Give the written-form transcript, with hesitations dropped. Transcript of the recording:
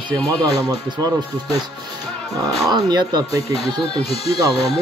Ja madalamates varustustes jätab ta ikkagi suhteliselt igava.